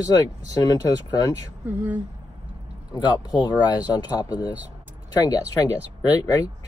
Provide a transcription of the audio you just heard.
It's like Cinnamon Toast Crunch. Got pulverized on top of this. Try and guess. Try and guess. Ready? Ready?